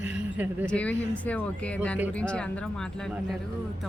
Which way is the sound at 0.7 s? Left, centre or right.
Centre.